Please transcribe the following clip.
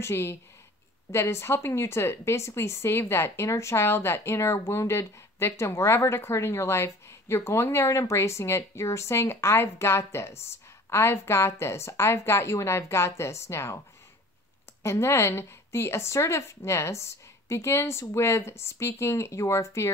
That is helping you to basically save that inner child, that inner wounded victim, wherever it occurred in your life. You're going there and embracing it. You're saying, I've got this. I've got this. I've got you and I've got this now. And then the assertiveness begins with speaking your fear.